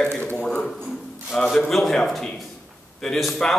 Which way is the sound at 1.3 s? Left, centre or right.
Centre.